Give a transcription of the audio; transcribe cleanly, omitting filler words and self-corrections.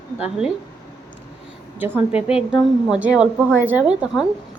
তাহলে যখন পেঁপে একদম মজে অল্প হয়ে যাবে তখন।